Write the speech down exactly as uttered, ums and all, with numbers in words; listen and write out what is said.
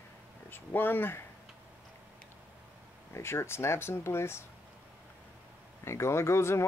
There's one. Make sure it snaps in place. It only goes in one.